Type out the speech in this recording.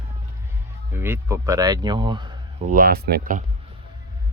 Від попереднього власника.